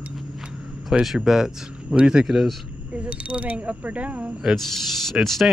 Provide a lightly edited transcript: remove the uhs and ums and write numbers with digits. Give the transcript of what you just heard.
Place your bets. What do you think it is? Is it swimming up or down? It's staying.